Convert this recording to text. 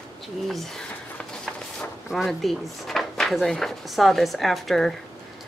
Jeez. I wanted these because I saw this after.